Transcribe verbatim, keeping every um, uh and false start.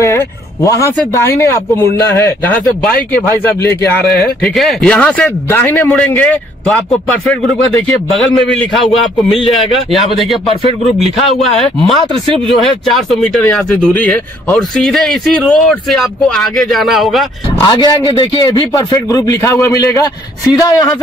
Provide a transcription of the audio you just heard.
हैं, वहां से दाहिने आपको मुड़ना है, जहां से बाइक के भाई साहब लेके आ रहे हैं, ठीक है। यहाँ से दाहिने मुड़ेंगे तो आपको परफेक्ट ग्रुप का देखिए बगल में भी लिखा हुआ आपको मिल जाएगा। यहाँ पे देखिए परफेक्ट ग्रुप लिखा हुआ है। मात्र सिर्फ जो है चार सौ मीटर यहाँ से दूरी है और सीधे इसी रोड से आपको आगे जाना होगा। आगे आगे देखिए ये भी परफेक्ट ग्रुप लिखा हुआ मिलेगा। सीधा यहाँ से।